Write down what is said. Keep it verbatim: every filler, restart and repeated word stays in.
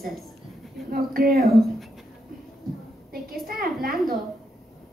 No creo. ¿De qué están hablando?